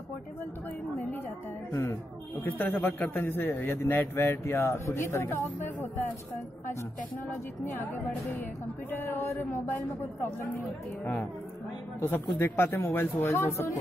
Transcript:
Portable तो कहीं मिल ही जाता है। तो किस तरह से वर्क करते हैं, जैसे यदि नेट वेट या कुछ इस तरीके? ये तो टॉक बैक होता है आजकल। आज टेक्नोलॉजी इतनी आगे बढ़ गई है, कंप्यूटर और मोबाइल में कोई प्रॉब्लम नहीं होती है। हाँ, तो सब कुछ देख पाते हैं मोबाइल सोबाइल? हाँ, सब।